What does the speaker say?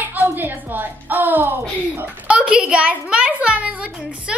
Oh, dang, that's a lot. Oh. Okay, guys, my slime is looking so